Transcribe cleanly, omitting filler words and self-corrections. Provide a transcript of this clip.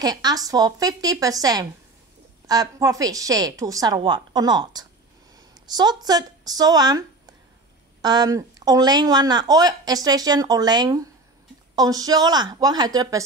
Can ask for 50% profit share to Sarawak or not. So on land one, oil extraction on land, onshore lah, 100%.